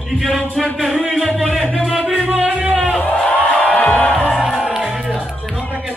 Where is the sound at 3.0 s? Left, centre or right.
Left.